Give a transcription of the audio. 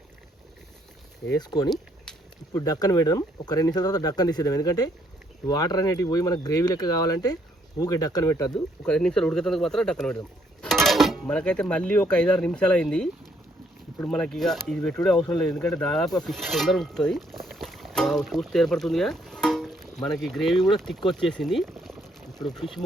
వేసుకొని ఇప్పుడు డక్కను పెడదాం. ఒక 2 నిమిషాల తర్వాత డక్కను తీసేద్దాం. ఎందుకంటే వాటర్ అనేటివి పోయి మనకు గ్రేవీ లెక్క కావాలంటే ఊకే డక్కను పెట్టద్దు. ఒక 2 నిమిషాలు ఉడికేందుకు మాత్రం డక్కను పెడదాం. మనకైతే మళ్ళీ ఒక 5-6 నిమిషాలు అయింది. ఇప్పుడు మనకి ఇక ఇది పెట్టుడే అవసరం లేదు, ఎందుకంటే దాదాపుగా ఫిష్ తొందరగా ఉడుకుతుంది. చూస్తే ఏర్పడుతుందిగా మనకి గ్రేవీ కూడా థిక్ వచ్చేసింది. ఇప్పుడు ఫిష్.